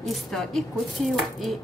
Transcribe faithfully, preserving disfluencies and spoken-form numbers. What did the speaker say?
Isto i kutiju i